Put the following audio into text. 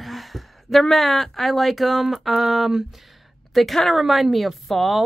They're matte. I like them. They kind of remind me of fall.